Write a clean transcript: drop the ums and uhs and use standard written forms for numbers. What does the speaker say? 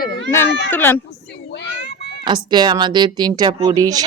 নেন তুলেন। আজকে আমাদের তিনটা পুরি।